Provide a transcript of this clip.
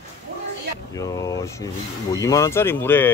야, 뭐 2만원짜리 물에.